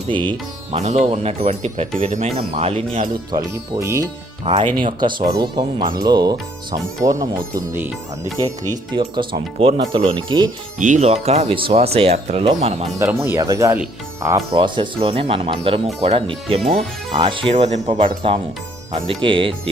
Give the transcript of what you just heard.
మనలో ఉన్నటువంటి ప్రతి విధమైన మాలిన్యాలు తొలగిపోయి ఆయన యొక్క స్వరూపం మనలో సంపూర్ణమవుతుంది. అందుకే క్రీస్తు యొక్క సంపూర్ణతలోనికి ఈ లోక విశ్వాస యాత్రలో మనమందరము ఎదగాలి. ఆ ప్రాసెస్లోనే మనమందరము కూడా నిత్యము ఆశీర్వదింపబడతాము. అందుకే.